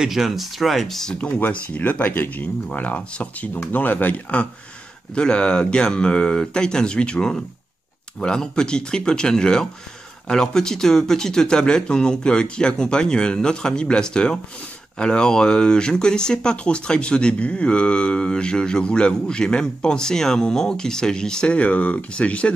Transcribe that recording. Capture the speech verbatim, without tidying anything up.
Legend Stripes, donc voici le packaging, voilà, sorti donc dans la vague un de la gamme euh, Titans Return. Voilà, donc petit triple changer. Alors petite, petite tablette donc, euh, qui accompagne notre ami Blaster. Alors euh, je ne connaissais pas trop Stripes au début, euh, je, je vous l'avoue, j'ai même pensé à un moment qu'il s'agissait euh, qu'il s'agissait.